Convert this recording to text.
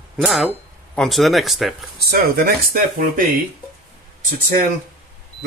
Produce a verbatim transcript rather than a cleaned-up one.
Now, on to the next step. So the next step will be to turn